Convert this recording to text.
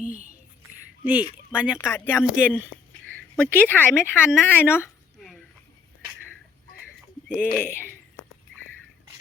นี่บรรยากาศยามเย็น เมื่อกี้ถ่ายไม่ทันนะไอ้เนาะ นี่